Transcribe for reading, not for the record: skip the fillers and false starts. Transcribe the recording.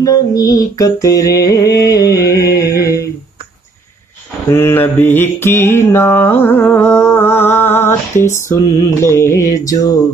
नमी कतरे, नबी की नात सुन ले जो।